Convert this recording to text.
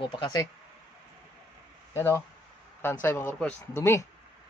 Pa kasi. Yan o. Kansai mga workers. Dumi.